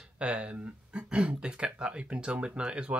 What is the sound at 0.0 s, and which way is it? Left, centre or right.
Speech, centre.